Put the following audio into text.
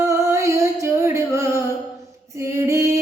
ચડવા સીડી.